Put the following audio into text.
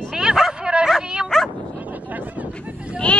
Лиза Серафим и